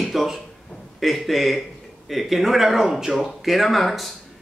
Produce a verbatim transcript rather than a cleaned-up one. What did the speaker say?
Este, eh, que no era Groucho, que era Marx.